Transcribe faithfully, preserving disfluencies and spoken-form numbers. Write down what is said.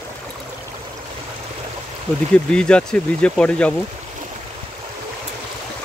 ওদিকে ব্রিজ আছে, ব্রিজে পরে যাব।